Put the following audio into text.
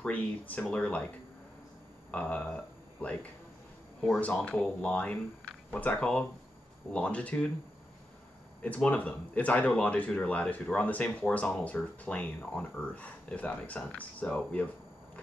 Pretty similar, like horizontal line. What's that called? Longitude? It's one of them. It's either longitude or latitude. We're on the same horizontal sort of plane on Earth, if that makes sense. So we have